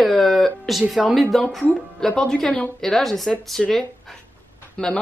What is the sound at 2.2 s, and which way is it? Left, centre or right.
A woman's voice, centre.